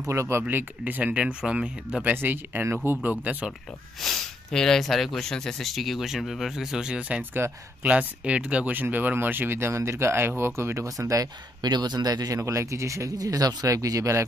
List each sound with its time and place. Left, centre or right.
0.0 s speech: right; by 2.0 s centre
2.1 s speech: right
4.0 s speech: centre; by 11.2 s right
11.6 s speech: right
12.4 s speech: right
13.7 s speech: right